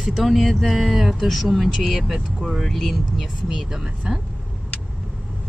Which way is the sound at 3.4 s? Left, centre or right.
Centre.